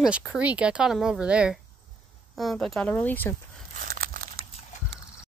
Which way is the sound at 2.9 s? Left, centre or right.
Left.